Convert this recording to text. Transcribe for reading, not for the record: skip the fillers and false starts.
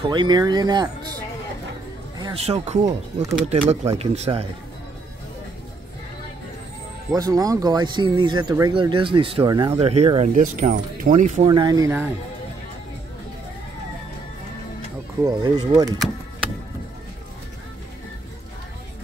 Toy Marionettes. They are so cool. Look at what they look like inside. Wasn't long ago I seen these at the regular Disney store. Now they're here on discount. $24.99. How cool. Here's Woody.